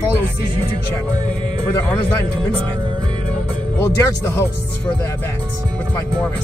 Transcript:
Follow OC's YouTube channel for their Honors Night and Commencement. Well, Derek's the host for the event with Mike Morvis.